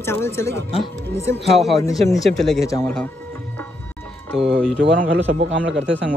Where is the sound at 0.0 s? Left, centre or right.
Centre.